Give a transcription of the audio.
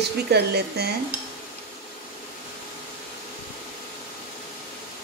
भी कर लेते हैं।